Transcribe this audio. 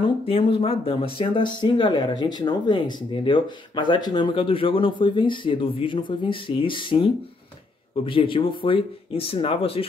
Não temos Madama. Sendo assim, galera, a gente não vence, entendeu? Mas a dinâmica do jogo não foi vencer, do vídeo não foi vencer. E sim, o objetivo foi ensinar vocês.